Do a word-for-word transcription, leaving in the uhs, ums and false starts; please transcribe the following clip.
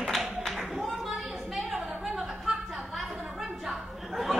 More money is made over the rim of a cocktail glass than a rim job.